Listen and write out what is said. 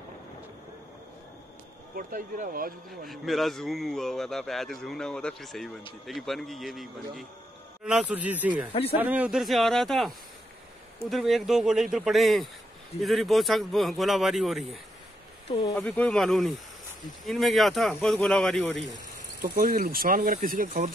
पड़ता इधर आवाज उधर। मेरा जूम हुआ हुआ था, पैच जूम ना हुआ था फिर सही बनती, लेकिन बन गई, ये भी बन गई। मेरा नाम सुरजीत सिंह है। हाँ जी सर। मैं उधर से आ रहा था, उधर एक दो गोले इधर पड़े हैं, इधर ही बहुत सख्त गोलाबारी हो रही है, तो अभी कोई मालूम नहीं। इनमें गया था, बहुत गोलाबारी हो रही है। तो कोई नुकसान वगैरह किसी को खबर?